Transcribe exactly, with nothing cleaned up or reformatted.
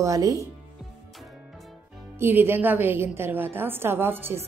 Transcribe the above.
ఈ విధంగా వేగిన తర్వాత స్టవ్ ఆఫ్ చేసి.